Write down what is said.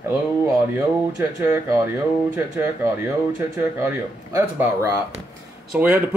Hello, audio, check, check, audio, check, check, audio, check, check, audio. That's about right. So we had to put